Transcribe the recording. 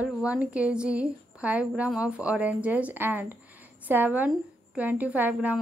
1 kg 5 gram of oranges and 725 gram.